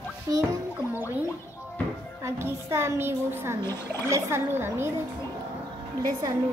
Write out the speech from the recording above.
Miren, como ven, aquí está mi gusano. Le saluda, miren. Le saluda.